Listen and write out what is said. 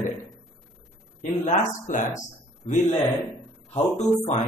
In last class, we learned how to find